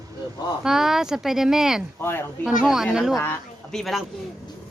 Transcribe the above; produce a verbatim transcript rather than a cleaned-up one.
เออพ่อ ป้าสไปเดอร์แมน พ่ออะไรของพี่ มันห่อนนะลูก เอาพี่ไปนั่ง